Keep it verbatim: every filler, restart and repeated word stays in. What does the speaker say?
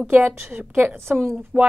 Get, get some